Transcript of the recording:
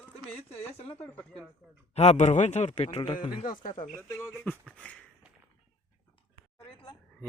तुम्ही इथं येशाल ना थोडं पटकन. हा, बरोबर, थोडं पेट्रोल टाकून. रिंगावच काय चाललं?